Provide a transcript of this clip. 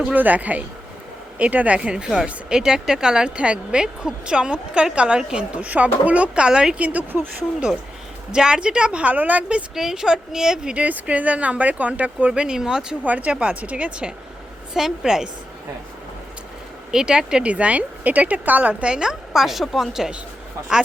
গুলো দেখাই। এটা দেখেন ফার্স্ট, এটা একটা কালার থাকবে, খুব চমৎকার কালার কিন্তু, সবগুলো কালারই কিন্তু খুব সুন্দর। যার যেটা ভালো লাগবে স্ক্রিনশট নিয়ে ভিডিও স্ক্রিনের নাম্বারে কন্ট্যাক্ট করবেন, ইমো আছে, হোয়াটসঅ্যাপ আছে, ঠিক আছে? Same price. হ্যাঁ। এটা একটা ডিজাইন, এটা একটা কালার, তাই না? 550।